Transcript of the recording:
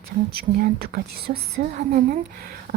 가장 중요한 두 가지 소스, 하나는